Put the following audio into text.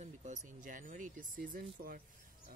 Because in January it is season for